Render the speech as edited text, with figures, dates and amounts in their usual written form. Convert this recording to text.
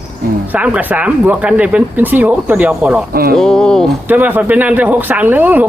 3 กับ 3 บวกกันได้เป็น 46 ตัวเดียวพอหรอ โอ้ แต่ว่าเป็นน้ำแต่ 631